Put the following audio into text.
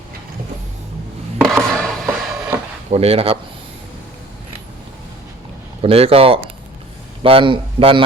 ตัวนี้นะครับ ตัวนี้ก็ ด้าน